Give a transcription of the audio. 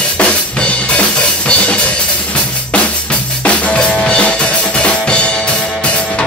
(no speech)